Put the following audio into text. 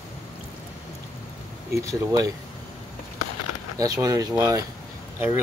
Eats it away. That's one reason why I really